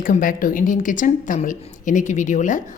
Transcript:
Welcome back to Indian Kitchen Tamil. இன்றைக்கி வீடியோவில்